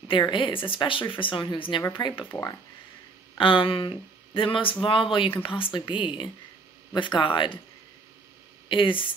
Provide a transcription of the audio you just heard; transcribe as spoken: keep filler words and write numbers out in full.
there is, especially for someone who's never prayed before. Um, the most vulnerable you can possibly be with God is